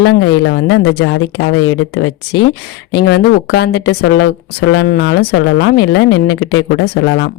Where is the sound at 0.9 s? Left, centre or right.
Left.